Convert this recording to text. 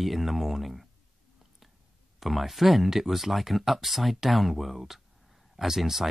In the morning. For my friend it was like an upside-down world, as in.